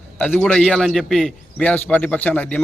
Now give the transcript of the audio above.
అది కూడా ఇవ్వాలని చెప్పి బీఆర్ఎస్ పార్టీ పక్షాన డిమాండ్.